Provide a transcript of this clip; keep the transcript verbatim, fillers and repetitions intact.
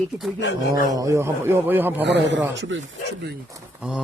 어, 이거 한번, 이거, 이거 한번 봐봐라, 얘들아. 추뱅, 추뱅. 어.